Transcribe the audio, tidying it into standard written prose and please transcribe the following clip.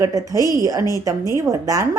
પ્રગટ થઈ અને તમને વરદાન.